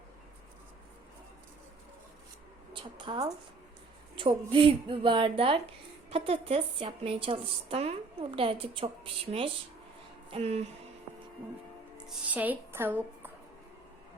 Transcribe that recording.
Çatal. Çok büyük bir bardak. Patates yapmaya çalıştım. Bu birazcık çok pişmiş. Tavuk.